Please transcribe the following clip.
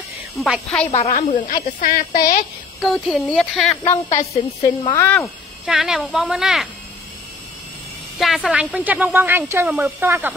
មិនបាច់ភ័យបារម្ភរឿងឯកសារទេ គឺធានាថាដឹងតែសិនសិនហ្មង។ ចានេះបងបងមើលណា ចាស្រឡាញ់ពេញចិត្តបងបងអាចអញ្ជើញមកមើលផ្ទាល់ក៏